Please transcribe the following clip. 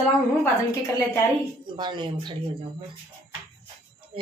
चलाऊँ हूँ, भाजन की कर ले तैयारी। बाहर हम खड़ी हो जाऊँ।